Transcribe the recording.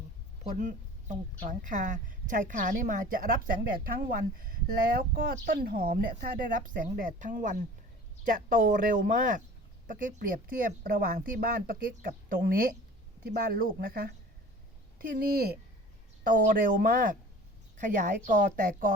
พ้นตรงหลังคาชายคานี่มาจะรับแสงแดดทั้งวัน แล้วก็ต้นหอมเนี่ยถ้าได้รับแสงแดดทั้งวัน จะโตเร็วมากป้ากิ๊กเปรียบเทียบระหว่างที่บ้านป้ากิ๊กกับตรงนี้ที่บ้านลูกนะคะ ที่นี่ โตเร็วมาก ขยายกอแต่กอ